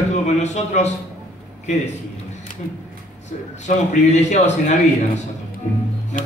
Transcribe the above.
Estuvo con nosotros, ¿qué decir? Somos privilegiados en la vida nosotros.